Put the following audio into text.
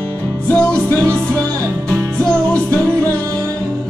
Zaustavi sve, zaustavi me.